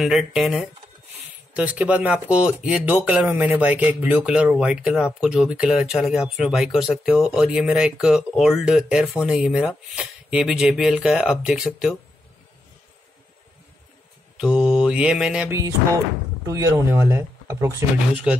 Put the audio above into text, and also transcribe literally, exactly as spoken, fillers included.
Hundred ten है। तो इसके बाद मैं आपको ये दो कलर में मैंने बाई किया, एक ब्लू कलर और वाइट कलर। आपको जो भी कलर अच्छा लगे आप उसमें बाई कर सकते हो। और ये मेरा एक ओल्ड एयरफोन है, ये मेरा, ये भी जे बी एल का है, आप देख सकते हो। तो ये मैंने अभी इसको टू ईयर होने वाला है अप्रोक्सीमेट यूज़ कर।